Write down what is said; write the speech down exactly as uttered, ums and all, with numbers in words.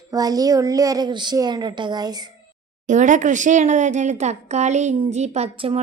വലിയ ഉള്ളി വരെ കൃഷി ചെയ്യാനുണ്ട് കേട്ടോ ഗൈസ്. ഇവിടെ കൃഷി ചെയ്യണത് വെച്ചാൽ തക്കാളി, ഇഞ്ചി, പച്ചമുളക്.